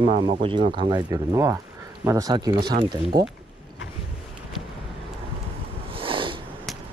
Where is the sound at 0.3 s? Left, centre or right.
Right.